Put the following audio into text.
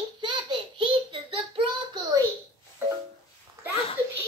7 pieces of broccoli. That's a